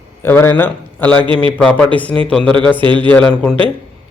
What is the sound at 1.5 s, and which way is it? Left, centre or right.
Speech, centre.